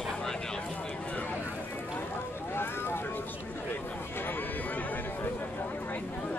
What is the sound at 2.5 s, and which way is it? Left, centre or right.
Vehicle, left.